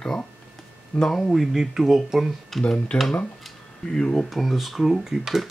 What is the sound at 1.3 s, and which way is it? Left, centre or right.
Speech, centre.